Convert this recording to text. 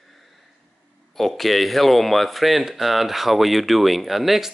Okay, hello my friend, and how are you doing? And next